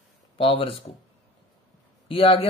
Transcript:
Powers को। ये आ गया।